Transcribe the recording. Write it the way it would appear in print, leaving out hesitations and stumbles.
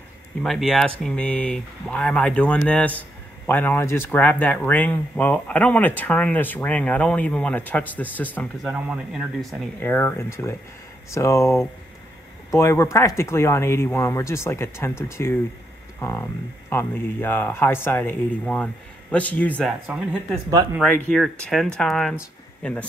You might be asking me, why am I doing this? Why don't I just grab that ring? Well, I don't want to turn this ring. I don't even want to touch the system because I don't want to introduce any air into it. So, boy, we're practically on 81. We're just like a tenth or two on the high side of 81. Let's use that. So I'm going to hit this button right here 10 times in the